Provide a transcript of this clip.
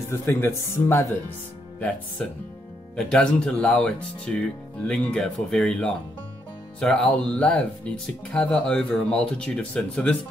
the thing that smothers that sin, that doesn't allow it to linger for very long. So our love needs to cover over a multitude of sins. So this